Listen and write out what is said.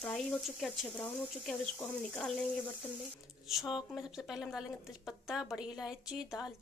Fry हो चुके हैं, अच्छे ब्राउन हो चुके हैं। अब इसको हम निकाल लेंगे बर्तन में। छौंक में सबसे पहले हम डालेंगे तेजपत्ता, बड़ी इलायची, दाल।